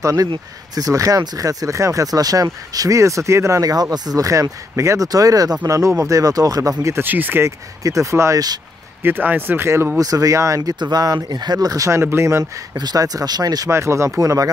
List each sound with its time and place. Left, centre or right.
0.0 s speech: right
3.7 s speech: right
7.1 s speech: right
7.4 s speech: right
9.0 s speech: right
9.9 s speech: right
10.8 s speech: right
12.0 s speech: right
12.7 s speech: right
13.7 s speech: right